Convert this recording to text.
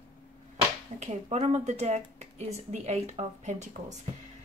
Okay, bottom of the deck is the Eight of Pentacles.